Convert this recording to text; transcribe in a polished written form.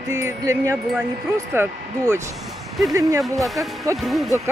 Ты для меня была не просто дочь, ты для меня была как подруга, как